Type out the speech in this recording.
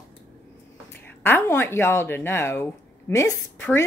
I want y'all to know Miss